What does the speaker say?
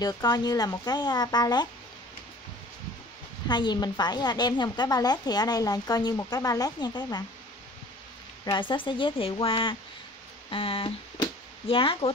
Được coi như là một cái palette. Thay vì mình phải đem theo một cái palette thì ở đây là coi như một cái palette nha các bạn. Rồi shop sẽ giới thiệu qua giá của.